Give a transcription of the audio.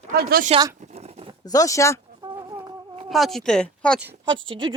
Chodź, Zosia. Zosia. Chodź i ty. Chodź, chodźcie. Dziudziu.